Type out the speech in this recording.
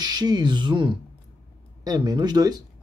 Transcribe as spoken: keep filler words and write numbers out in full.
X um é menos dois.